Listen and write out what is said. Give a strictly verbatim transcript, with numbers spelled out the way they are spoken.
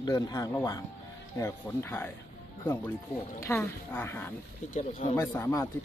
เดินทางระหว่าง ขนถ่ายเครื่องบริโภค ค่ะ อาหาร ไม่สามารถที่